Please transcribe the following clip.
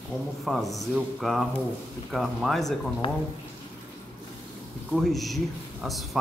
Como fazer o carro ficar mais econômico e corrigir as